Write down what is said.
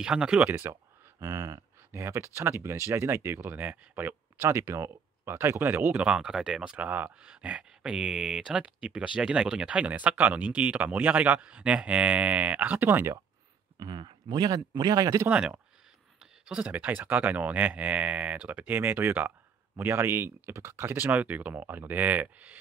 批判が来るわけですよ。うん。ね、やっぱりチャナティップがね、試合出ないっていうことでね、やっぱりチャナティップのタイ国内で多くのファン抱えてますから、ね、やっぱりチャナティップが試合出ないことにはタイのね、サッカーの人気とか盛り上がりがね、上がってこないんだよ。うん。盛り上がりが出てこないのよ。そうするとやっぱりタイサッカー界のね、ちょっとやっぱり低迷というか、盛り上がり、やっぱ欠けてしまうということもあるので、